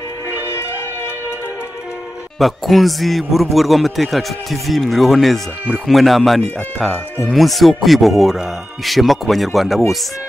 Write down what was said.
Bakunzi b'urubuga rw'Amateka Yacu TV, mwiriho neza, muri kumwe n'Amani Ataha. Umunsi wo kwibohora, ishema ku Banyarwanda bose.